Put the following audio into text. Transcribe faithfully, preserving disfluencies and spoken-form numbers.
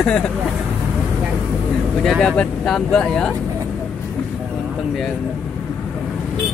Udah dapat tambak ya. Untung dia.